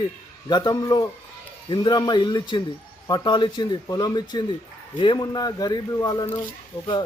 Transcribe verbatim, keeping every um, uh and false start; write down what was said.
గతంలో ఇందిరమ్మ ఇల్లు ఇచ్చింది, పట్టాలు ఇచ్చింది, పొలం ఇచ్చింది. ఏమున్నా గరీబీ వాళ్ళను ఒక.